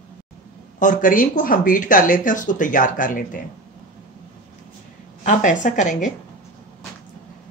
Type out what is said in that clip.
और क्रीम को हम बीट कर लेते हैं, उसको तैयार कर लेते हैं। आप ऐसा करेंगे।